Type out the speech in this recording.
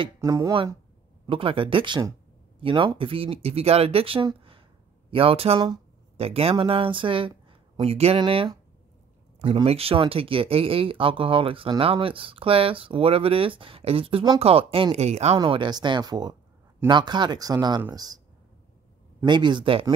Number one, look like addiction. You know, if he got addiction, y'all tell him that Gamma 9 said, when you get in there, you know, make sure and take your AA, Alcoholics Anonymous class, or whatever it is. And there's one called NA. I don't know what that stands for. Narcotics Anonymous. Maybe it's that.